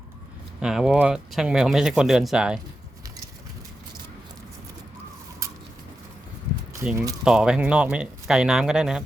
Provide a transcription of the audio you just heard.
ว่าช่างแมวไม่ใช่คนเดินสาย จริงต่อไปข้างนอกไม่ไกลน้ำก็ได้นะครับ